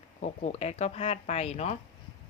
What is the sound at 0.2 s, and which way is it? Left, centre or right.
A woman's voice, left.